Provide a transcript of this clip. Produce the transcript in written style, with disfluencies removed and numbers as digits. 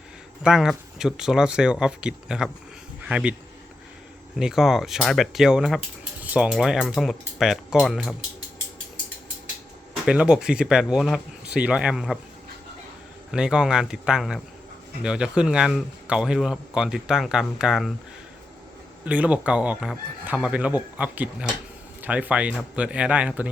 ตั้งครับชุดโซลาร์เซลล์ off grid นะครับไฮบริด นี่ก็ใช้แบตเจลนะครับ 200 แอมป์ทั้งหมด 8 ก้อนนะครับ เป็นระบบ 48 โวลต์นะครับ 400 แอมป์ครับ อันนี้ก็งานติดตั้งนะครับ เดี๋ยวจะขึ้นงานเก่าให้ดูนะครับ ก่อนติดตั้งการ หรือระบบเก่าออกนะครับทำมาเป็นระบบ off grid นะครับ ใช้ไฟนะครับ เปิดแอร์ได้นะครับตัวนี้